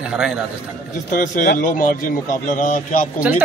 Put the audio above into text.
हराएं राजस्थान। जिस तरह से लो मार्जिन मुकाबला रहा, क्या आपको उम्मीद?